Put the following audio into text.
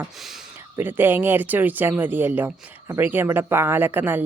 പിന്നെ തേങ്ങ അരച്ചൊഴിച്ചാൽ മതിയല്ലോ. അപ്പോഴേക്കും നമ്മുടെ പാലൊക്കെ നല്ല.